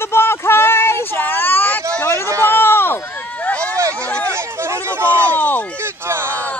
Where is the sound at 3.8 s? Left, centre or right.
Right.